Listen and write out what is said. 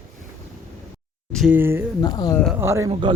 6.5 6.75.